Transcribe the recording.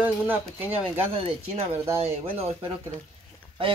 Una pequeña venganza de China, ¿verdad? Bueno, espero que les haya